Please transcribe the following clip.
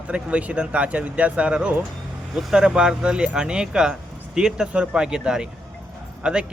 ಪಾತ್ರಕ್ಕೆ ವಹಿಸಿದಂಥ ಆಚಾರ್ಯ ವಿದ್ಯಾಸಾಗರರು ಉತ್ತರ ಭಾರತದಲ್ಲಿ ಅನೇಕ ತೀರ್ಥ ಸ್ವರೂಪ ಆಗಿದ್ದಾರೆ. ಅದಕ್ಕೆ.